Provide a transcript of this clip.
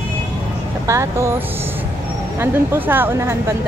Sapatos. Andun po sa unahan banda.